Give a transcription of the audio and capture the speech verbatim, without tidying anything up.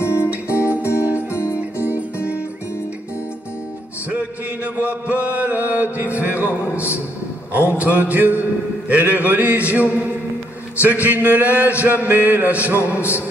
Ceux qui ne voient pas la différence entre Dieu et les religions, ceux qui ne laissent jamais la chance.